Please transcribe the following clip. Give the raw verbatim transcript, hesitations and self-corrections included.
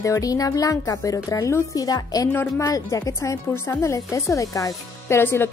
De orina blanca pero translúcida es normal, ya que están expulsando el exceso de calcio. Pero si lo